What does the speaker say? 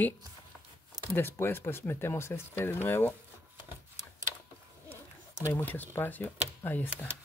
Y después pues metemos este de nuevo. No hay mucho espacio. Ahí está.